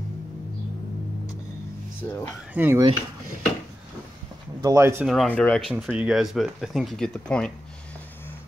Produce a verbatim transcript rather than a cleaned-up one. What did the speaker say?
So anyway, the light's in the wrong direction for you guys, but I think you get the point.